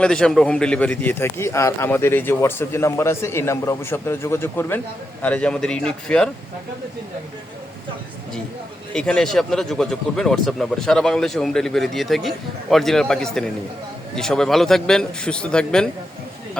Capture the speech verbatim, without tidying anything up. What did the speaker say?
বাংলাদেশে আমরা home delivery দিয়ে থাকি। আর আমাদের এই যে হোয়াটসঅ্যাপ যে নাম্বার আছে, এই নাম্বার অবশ্যই আপনারা যোগাযোগ করবেন। আর এই যে আমাদের ইউনিক ফেয়ার, জি, এখানে এসে আপনারা যোগাযোগ করবেন হোয়াটসঅ্যাপ নাম্বারে। সারা বাংলাদেশে হোম ডেলিভারি দিয়ে থাকি অরিজিনাল পাকিস্তানি নিয়ে। জি, সবাই ভালো থাকবেন, সুস্থ থাকবেন।